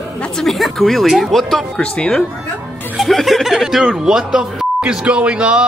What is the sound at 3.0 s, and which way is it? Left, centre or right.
A man's voice, centre.